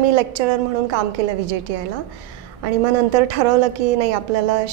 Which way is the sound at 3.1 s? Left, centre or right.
Right.